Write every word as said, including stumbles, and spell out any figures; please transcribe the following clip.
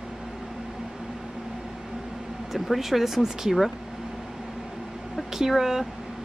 I'm pretty sure this one's Kira. Or Kira.